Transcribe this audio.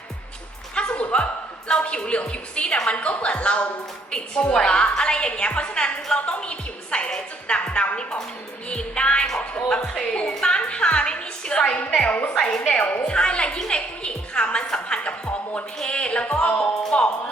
ถ้าสมมติว่าเราผิวเหลืองผิวซีดอะมันก็เหมือนเราติดเชื้ออะไรอย่างเงี้ย เพราะฉะนั้นเราต้องมีผิวใสไร้จุดด่างดำนี่บอกถึงยีนได้บอกถึงแบบ โอเค ภูมิต้านทานไม่มีเชื้อ ใส่แหนวใส่แหนว ใช่และยิ่งในผู้หญิงค่ะ มันสัมพันธ์กับฮอร์โมนเพศ แล้วก็ อ๋อ บอก